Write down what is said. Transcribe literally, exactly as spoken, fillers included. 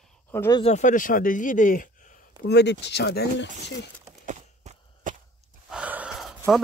On dirait des affaires de chandelier, des... pour mettre des petites chandelles, là, tu sais. Ah.